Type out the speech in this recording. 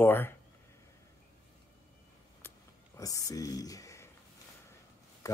Let's see.